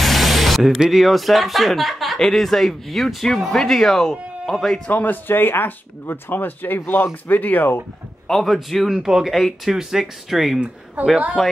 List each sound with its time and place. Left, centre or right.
0.0 s speech: centre
4.8 s speech: left
8.3 s speech: centre
8.9 s speech: centre
11.0 s a woman's voice: right
11.4 s speech: centre